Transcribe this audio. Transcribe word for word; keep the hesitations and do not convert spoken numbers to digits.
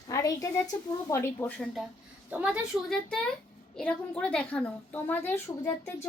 আর এইটা যাচ্ছে পুরো বডি পোর্শনটা। তোমাদের সুবিধার্থে এরকম করে দেখানো, তোমাদের সুবিধার্থের।